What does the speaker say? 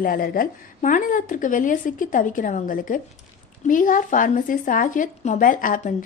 தொழிலாளர்கள் மாநிலத்திற்கு வெளியே சிக்கி தவிக்கிறவங்களுக்கு பீகார் ஃபார்மசி சாகியத் மொபைல் ஆப்.